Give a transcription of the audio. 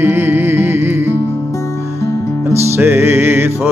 And say for